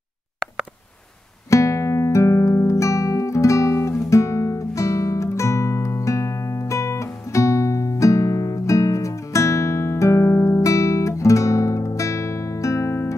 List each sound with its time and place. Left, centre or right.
1.5 s music: left